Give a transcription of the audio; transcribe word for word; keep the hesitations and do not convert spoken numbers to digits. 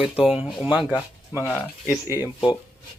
Itong umaga, mga eight A M po.